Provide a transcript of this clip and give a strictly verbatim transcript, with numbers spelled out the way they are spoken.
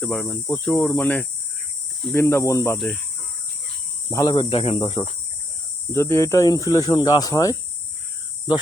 পারবেন প্রচুর মানে বৃন্দাবন বাদে। ভালো করে দেখেন দর্শক, যদি এটা ইনসুলেশন গাছ হয়।